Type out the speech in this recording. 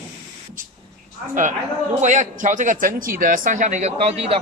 如果要调这个整体的上下的一个高低的。